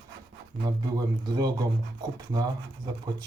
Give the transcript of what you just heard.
Nabyłem drogą kupna, zapłaciłem.